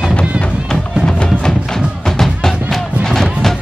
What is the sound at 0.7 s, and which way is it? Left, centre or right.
Music, centre.